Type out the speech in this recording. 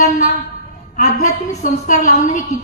मुलांना आध्यात्मिक संस्कार लावणं हे किती